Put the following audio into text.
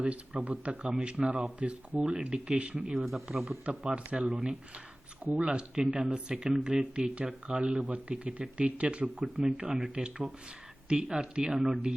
ప్రభుత్వ Commissioner of the School Education వివిధ ప్రభుత్వ పాఠశాలలోని school assistant and second grade teacher ఖాళీల భర్తీకి అయితే Teacher Recruitment and Test TRT and.